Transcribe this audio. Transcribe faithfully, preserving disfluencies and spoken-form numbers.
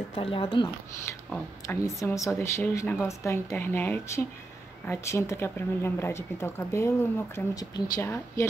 Detalhado não. Ó, ali em cima eu só deixei os negócios da internet, a tinta que é pra me lembrar de pintar o cabelo, o meu creme de pentear e